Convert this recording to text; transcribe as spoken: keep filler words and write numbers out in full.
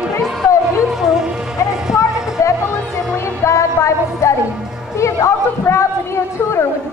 Cristo Youth Group and is part of the Bethel Assembly of God Bible Study. He is also proud to be a tutor with